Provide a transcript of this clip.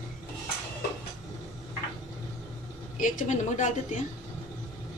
1 चम्मच नमक डाल देते हैं।